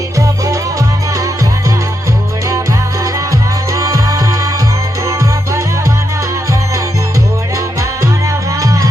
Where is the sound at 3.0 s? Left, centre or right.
Right.